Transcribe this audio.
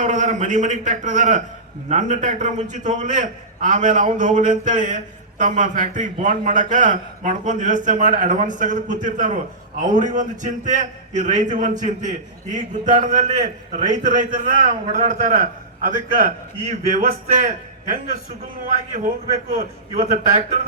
ಅವ್ರು ಅದಾರ, ಮನಿ ಮನಿಗ್ ಟ್ರ್ಯಾಕ್ಟರ್ ಅದಾರ. ನನ್ನ ಟ್ರ್ಯಾಕ್ಟರ್ ಮುಂಚಿತ ಹೋಗ್ಲಿ, ಆಮೇಲೆ ಅವಂದ್ ಹೋಗ್ಲಿ ಅಂತೇಳಿ ತಮ್ಮ ಫ್ಯಾಕ್ಟ್ರಿಗೆ ಬಾಂಡ್ ಮಾಡಕ ಮಾಡ್ಕೊಂಡ್ ವ್ಯವಸ್ಥೆ ಮಾಡಿ ಅಡ್ವಾನ್ಸ್ ತೆಗೆದು ಕೂತಿರ್ತಾರು. ಅವ್ರಿಗೆ ಒಂದು ಚಿಂತೆ, ಈ ರೈತರಿಗೆ ಒಂದು ಚಿಂತೆ. ಈ ಗುದ್ದಾಟದಲ್ಲಿ ರೈತ ರೈತರನ್ನ ಹೊಡೆದಾಡ್ತಾರ. ಅದಕ್ಕ ಈ ವ್ಯವಸ್ಥೆ ಹೆಂಗ ಸುಗಮವಾಗಿ ಹೋಗ್ಬೇಕು. ಇವತ್ತು ಟ್ರ್ಯಾಕ್ಟರ್.